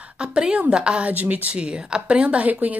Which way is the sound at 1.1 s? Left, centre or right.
Right.